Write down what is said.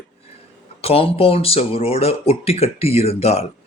Compound சுவரோட ஒட்டி கட்டி இருந்தால்.